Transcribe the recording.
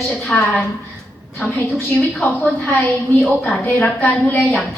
ชทาน ทำให้ทุกชีวิตของคนไทยมีโอกาสได้รับการดูแลอย่าง